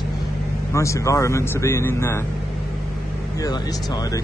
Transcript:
Nice environment to be in there. Yeah, that is tidy.